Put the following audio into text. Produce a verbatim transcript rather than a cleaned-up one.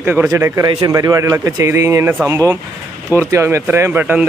കുറച്ച് ഡെക്കറേഷൻ പരിപാടികളൊക്കെ ചെയ്ത് കഴിഞ്ഞ് കഴിഞ്ഞാൽ സംഭവം പൂർത്തിയാകും. എത്രയും പെട്ടെന്ന്.